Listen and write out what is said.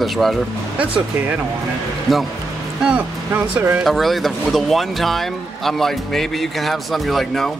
This, Roger. That's okay, I don't want it. No. No, no, it's all right. Oh, really? The one time I'm like, maybe you can have some, you're like, no.